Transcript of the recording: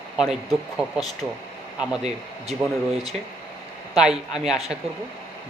অনেক দুঃখ কষ্ট আমাদের জীবনে রয়েছে। তাই আমি আশা করব।